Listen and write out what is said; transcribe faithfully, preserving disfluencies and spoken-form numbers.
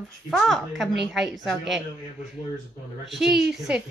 Fuck, how many haters I get. She said.